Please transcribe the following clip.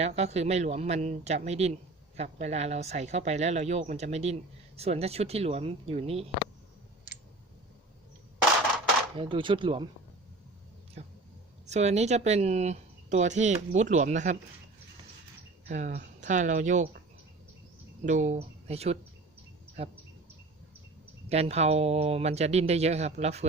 แล้วก็คือไม่หลวมมันจะไม่ดิ้นครับ เวลาเราใส่เข้าไปแล้วเราโยกมันจะไม่ดิ้น ส่วนถ้าชุดที่หลวมอยู่นี่ เดี๋ยวดูชุดหลวม ครับ ส่วนอันนี้จะเป็นตัวที่บูทหลวมนะครับ ถ้าเราโยก ดูในชุด ครับ แกนเพลามันจะดิ้นได้เยอะครับแล้วเฟื